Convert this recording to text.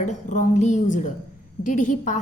Wrongly used. Did he pass?